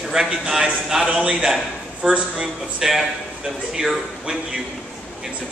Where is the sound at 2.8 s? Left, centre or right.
Centre.